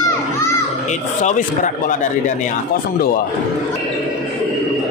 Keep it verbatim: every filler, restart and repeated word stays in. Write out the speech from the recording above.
It's service berat bola dari Dania kosong dua.